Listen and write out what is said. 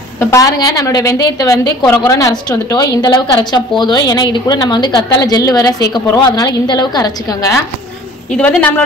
இப்போ பாருங்க, நம்மளோட வெந்தயத்தை வந்து கொர கொரன்னு அரைச்சிட்டு வந்துட்டோம். இந்த அளவுக்கு அரைச்சா போதும். ஏன்னா இது கூட நம்ம வந்து கத்தாழை ஜெல்லு வேற சேர்க்க போகிறோம். அதனால இந்த அளவுக்கு அரைச்சிக்கோங்க. இது வந்து நம்மளோட